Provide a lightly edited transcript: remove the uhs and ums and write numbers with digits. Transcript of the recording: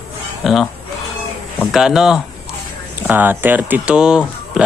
Ano? Magkano? 32 plus